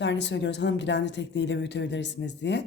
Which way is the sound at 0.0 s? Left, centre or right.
Left.